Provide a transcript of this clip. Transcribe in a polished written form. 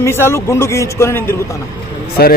మీసాలు గుండు గీయించుకొని నేను తిరుగుతాను. సరే.